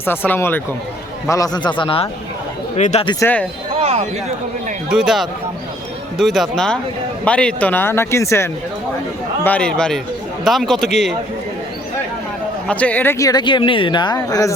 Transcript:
আসসালামু আলাইকুম, ভালো আছেন চাচা? না এই দাঁতিছে? দুই দাঁত, দুই দাঁত না? বাড়ির তো না, না কিনছেন? বাড়ির, বাড়ির। দাম কত কি? আচ্ছা, এটা কি এমনি না? এটা।